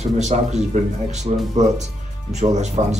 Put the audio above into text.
To miss out because he's been excellent, but I'm sure there's fans.